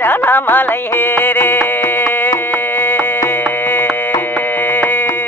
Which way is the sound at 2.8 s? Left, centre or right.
Left.